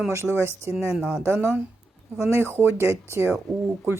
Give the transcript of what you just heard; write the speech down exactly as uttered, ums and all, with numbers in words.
Можливості не надано. Вони ходять у